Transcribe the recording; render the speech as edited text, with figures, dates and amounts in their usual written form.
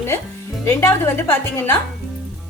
ரெண்டாவது வந்து பாத்தீங்கன்னா